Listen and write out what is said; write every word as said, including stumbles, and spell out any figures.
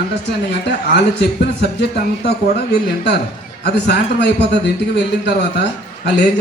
Understanding అంటే వాళ్ళు చెప్పిన సబ్జెక్ట్ అంతా కూడా వీళ్ళు వింటారు. అది సాయంత్రం అయిపోతుంది. ఇంటికి వెళ్ళిన తర్వాత వాళ్ళు ఏం.